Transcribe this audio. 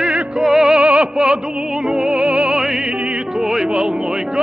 Под луной литой волной.